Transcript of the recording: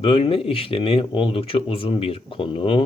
Bölme işlemi oldukça uzun bir konu.